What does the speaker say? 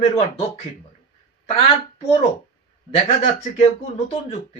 মেরু আর দক্ষিণ মেরু। তারপরও দেখা যাচ্ছে কেউ কেউ নতুন যুক্তি।